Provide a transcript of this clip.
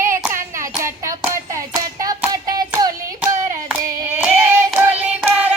કાના ઝટપટ ઝટપટ ઝોલી ભર દે. ઝોલી.